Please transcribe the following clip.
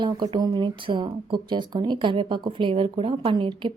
ఒక 2 minutes cook చేసుకొని కరివేపాకు ఫ్లేవర్ కూడా పన్నీర్కి.